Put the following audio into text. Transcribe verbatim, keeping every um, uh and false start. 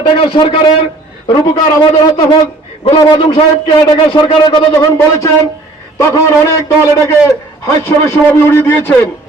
Caretaker সরকারের রূপকার আমাদের অধ্যাপক গোলাম আজম সাহেব কেয়ারটেকার সরকারের কথা যখন বলেছেন, তখন অনেক দল এটাকে হাস্যরসভাবে উড়িয়ে দিয়েছেন।